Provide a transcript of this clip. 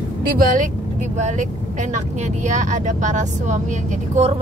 Di balik enaknya dia ada para suami yang jadi korban.